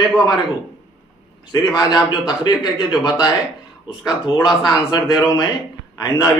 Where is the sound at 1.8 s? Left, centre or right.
Left.